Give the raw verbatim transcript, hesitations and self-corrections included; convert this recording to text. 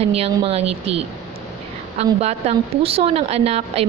Kanyang mga ngiti. Ang batang puso ng anak ay